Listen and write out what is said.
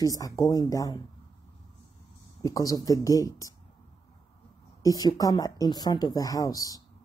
Trees are going down because of the gate. If you come in front of a house,